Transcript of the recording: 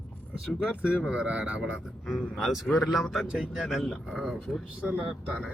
Sugar தேவை வராது அவ்வளவு. அது சுகர் இல்லாம தான் செஞ்சா நல்லா. ஃப்ரூட் சலாட் தானே.